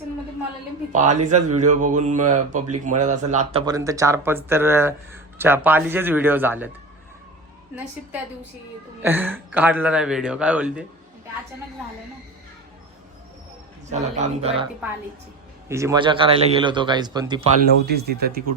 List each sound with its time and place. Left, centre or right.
0.9 s speech: right; by 6.7 s centre
9.0 s speech: centre
13.9 s speech: right
15.7 s speech: centre
17.8 s speech: right